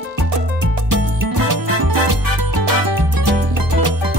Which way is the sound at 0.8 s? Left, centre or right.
Right.